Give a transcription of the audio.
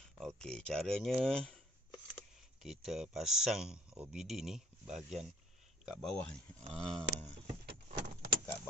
Okey, caranya kita pasang OBD ni bahagian kat bawah ni. Kat